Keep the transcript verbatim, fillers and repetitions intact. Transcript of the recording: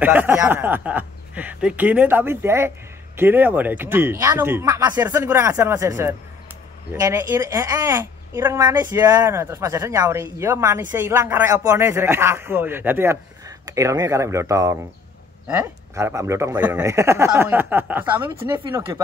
Bastian. Di gini tapi dia gini apa deh? Gede. Gede. Anu Mak Mas Herson kurang ajar Mas Herson. Iya. Ngene ir eh, eh ireng manis ya. Nah, terus Mas Herson nyauri, "Iya manisnya ilang karek opone jere aku." Ya. Dadi kan irengnya karek blotong. Eh? Karek Pak Blotong ta irenge. Terus tamu terus tamu iki jenenge Vino G.